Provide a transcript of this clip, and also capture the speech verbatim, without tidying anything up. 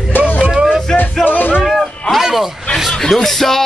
Doucement. Donc ça.